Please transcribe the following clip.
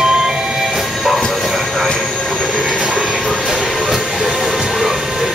A Szentmártári Budapest.